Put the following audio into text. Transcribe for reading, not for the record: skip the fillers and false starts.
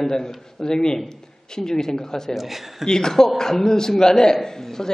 한다는 거예요. 선생님, 신중히 생각하세요. 이거 갚는 순간에 선생님.